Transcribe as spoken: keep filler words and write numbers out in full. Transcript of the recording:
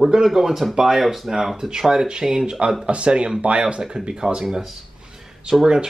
We're gonna go into BIOS now to try to change a, a setting in BIOS that could be causing this. So we're gonna